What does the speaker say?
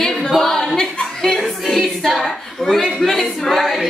Live bun this Easter with Miss Birdie.